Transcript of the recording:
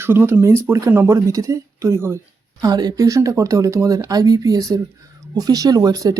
শুধুমাত্র মেন্স পরীক্ষার নম্বরের ভিত্তিতে তৈরি হবে। আর অ্যাপ্লিকেশনটা করতে হলে তোমাদের আইবিপিএস এর অফিসিয়াল ওয়েবসাইটে।